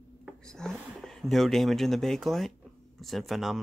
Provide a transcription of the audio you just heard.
No damage in the Bakelite. It's in phenomenal.